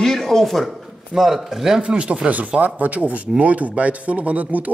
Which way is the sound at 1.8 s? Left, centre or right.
Right.